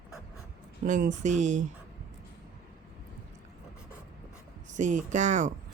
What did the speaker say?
14 49